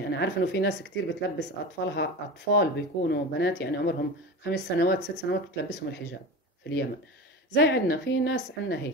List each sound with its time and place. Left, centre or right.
0.1 s speech: left